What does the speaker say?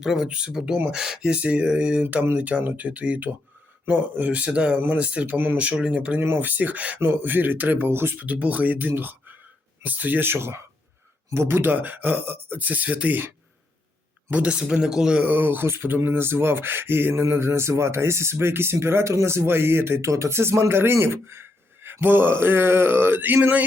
Править у себе вдома, якщо там не тянуть, то і то. Но всегда монастир, по-моєму, Шаоліня приймав всіх, но вірити треба у Господа Бога єдиного, настоящого. Бо Будда це святий. Будда себе ніколи Господом не називав і не треба називати. А якщо себе якийсь імператор називає і то, то це з мандаринів. Бо именно.